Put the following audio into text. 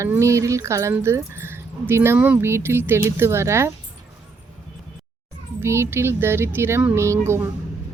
தண்ணீரில் கலந்து தினமும் வீட்டில் தெளித்து வர வீட்டில் தரித்திரம் நீங்கும்.